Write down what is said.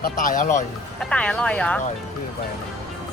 กระต่ายอร่อย กระต่ายอร่อยเหรอ อร่อยชื่อแบรนด์